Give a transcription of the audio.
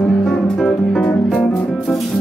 (no speech)